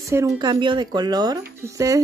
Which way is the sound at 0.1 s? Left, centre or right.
Right.